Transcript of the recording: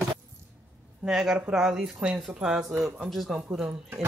Now I gotta put all these cleaning supplies up. I'm just gonna put them in.